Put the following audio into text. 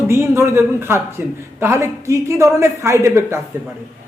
দিন ধরে দেখুন খাচ্ছেন, তাহলে কি কি ধরনের সাইড এফেক্ট আসতে পারে?